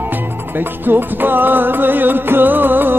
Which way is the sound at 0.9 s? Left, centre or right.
Right.